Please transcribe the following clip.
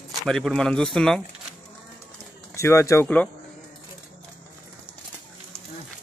మరి ఇప్పుడు మనం చూస్తున్నాం శివ చౌక్లో.